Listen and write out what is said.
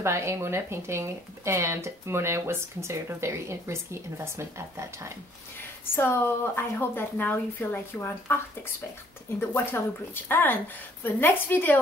Buy a Monet painting, and Monet was considered a very risky investment at that time. So I hope that now you feel like you are an art expert in the Waterloo Bridge. And the next video